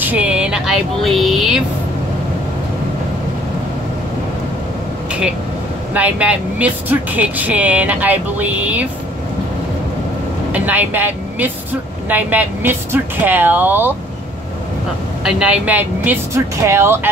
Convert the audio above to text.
Kitchen, I believe. And I met Mr. Kitchen, I believe. And I met Mr. Kell. And I met Mr. Kell.